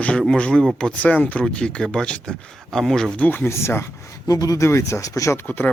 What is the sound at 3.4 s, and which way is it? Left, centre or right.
Speech, left.